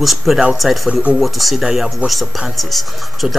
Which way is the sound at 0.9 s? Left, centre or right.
Centre.